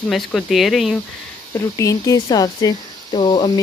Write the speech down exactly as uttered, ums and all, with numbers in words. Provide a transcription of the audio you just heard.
मैं इसको दे रही हूँ रूटीन के हिसाब से। तो अम्मी।